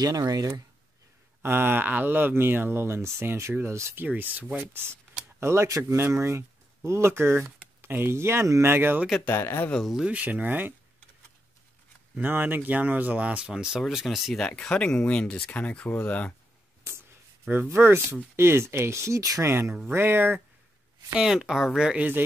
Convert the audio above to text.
Generator. I love me a Alolan Sandshrew, those Fury Swipes. Electric Memory, Looker, a Yanmega. Look at that evolution, right? No, I think Yanma was the last one, so we're just going to see that. Cutting Wind is kind of cool, though. Reverse is a Heatran rare, and our rare is a